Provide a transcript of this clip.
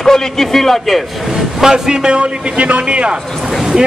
Σχολικοί φύλακες, μαζί με όλη την κοινωνία.